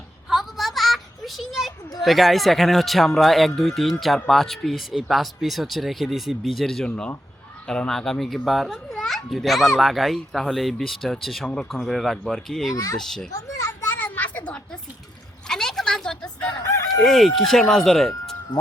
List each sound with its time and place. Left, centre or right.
0.3 s a sound: centre
2.0 s a child's voice: centre
11.4 s speech: centre
11.7 s a child's voice: centre
12.7 s speech: left
13.0 s a child's voice: centre
13.3 s children playing: left
14.0 s a sound: left
17.0 s a child's voice: centre